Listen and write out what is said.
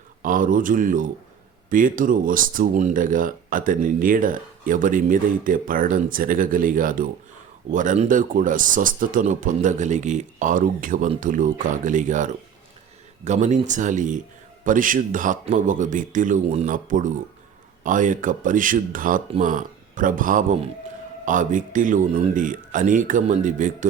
ఆ రోజుల్లో పేతురు వస్తూ ఉండగా అతని నీడ ఎవరి మీదైతే పడడం జరగగలిగాదో వారందరూ కూడా స్వస్థతను పొందగలిగి ఆరోగ్యవంతులు కాగలిగారు. గమనించాలి, పరిశుద్ధాత్మ ఒక వ్యక్తిలో ఉన్నప్పుడు ఆ యొక్క పరిశుద్ధాత్మ ప్రభావం ఆ వ్యక్తిలో నుండి అనేక మంది వ్యక్తులు.